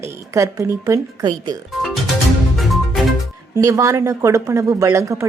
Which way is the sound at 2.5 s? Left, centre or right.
Centre.